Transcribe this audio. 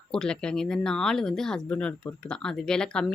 உருளைக்கிழங்கு, இந்த 4 வந்து ஹஸ்பண்டோட பொறுப்பு தான். அது விலை கம்மி.